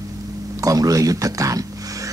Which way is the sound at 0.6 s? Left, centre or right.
Right.